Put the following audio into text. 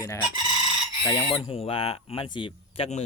นะครับ ก็ยังบ่ฮู้ว่ามันสิจักมือ